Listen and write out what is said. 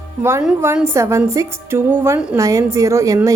11762190 എന്ന.